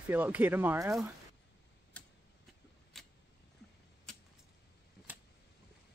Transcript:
Feel okay tomorrow.